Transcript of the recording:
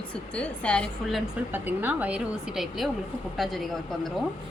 சுத்து saree full and full பார்த்தீங்கன்னா வைர ஊசி டைப்லேயே உங்களுக்கு புட்டா ஜரிகை ஒர்க் வந்துடும்.